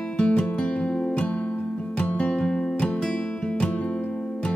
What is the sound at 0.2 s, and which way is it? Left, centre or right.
Music, left.